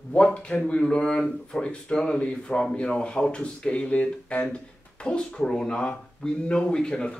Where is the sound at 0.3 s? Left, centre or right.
Left.